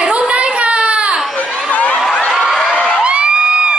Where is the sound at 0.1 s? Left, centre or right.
Right.